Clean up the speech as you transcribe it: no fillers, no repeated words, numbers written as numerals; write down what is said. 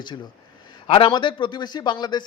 আর আমাদের প্রতিবেশী বাংলাদেশ।